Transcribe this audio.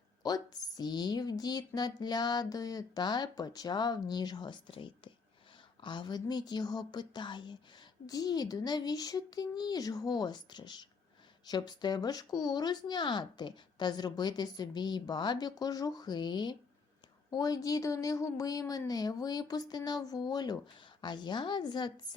От сів дід над лядою та й почав ніж гострити. А ведмідь його питає: "Діду, навіщо ти ніж гостриш?" "Щоб з тебе шкуру зняти та зробити собі й бабі кожухи". "Ой, діду, не губи мене, випусти на волю, а я за це.